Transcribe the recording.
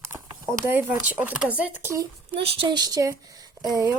Oderwać od gazetki. Na szczęście.